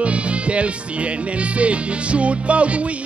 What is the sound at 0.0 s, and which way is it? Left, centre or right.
Speech, right.